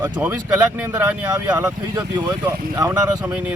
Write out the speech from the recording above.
24 કલાકની અંદર આની આવી હાલત થઈ જતી હોય તો આવનારા સમયની